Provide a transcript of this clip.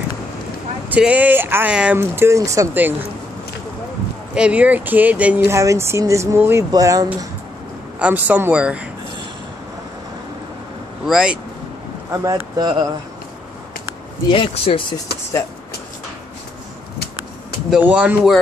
Today I am doing something. If you're a kid and you haven't seen this movie, but I'm somewhere. Right? I'm at the Exorcist step. The one where